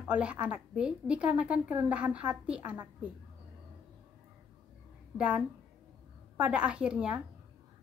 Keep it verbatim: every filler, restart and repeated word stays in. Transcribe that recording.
Oleh anak B dikarenakan kerendahan hati anak B. Dan pada akhirnya